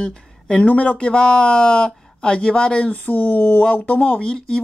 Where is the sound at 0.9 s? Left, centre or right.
Centre.